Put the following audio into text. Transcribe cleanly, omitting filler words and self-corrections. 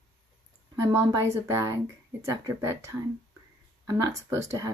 My mom buys a bag. It's after bedtime. I'm not supposed to have